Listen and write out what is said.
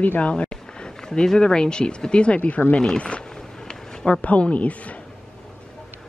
$30. So these are the rain sheets, but these might be for minis or ponies.